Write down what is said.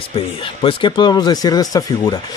Despedida. Pues, ¿qué podemos decir de esta figura?